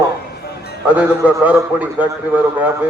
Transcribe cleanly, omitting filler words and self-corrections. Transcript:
అదేవిధంగా కారపొడి ఫ్యాక్టరీ వారు ఒక 50.